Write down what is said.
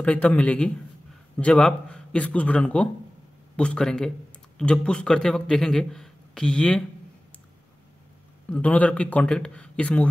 Supply तब मिलेगी जब आप इस पुश बटन को पुश करेंगे। तो जब पुश करते वक्त देखेंगे कि ये दोनों तरफ की कॉन्टैक्ट इस मूविंग।